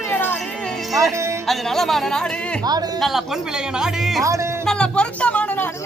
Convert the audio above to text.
நாடு அது நலமான நாடு, நல்ல பொன் விளைய நாடு, நல்ல பொருத்தமான நாடு.